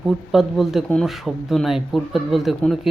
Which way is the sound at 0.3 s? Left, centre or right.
Centre.